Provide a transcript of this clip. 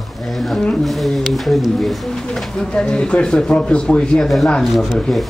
È incredibile. E questo è proprio poesia dell'anima, perché